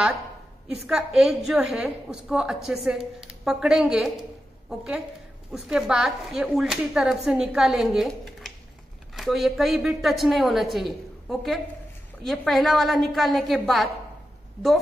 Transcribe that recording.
इसका एज जो है उसको अच्छे से पकड़ेंगे, ओके। उसके बाद ये उल्टी तरफ से निकालेंगे तो ये कहीं भी टच नहीं होना चाहिए, ओके। ये पहला वाला निकालने के बाद दो।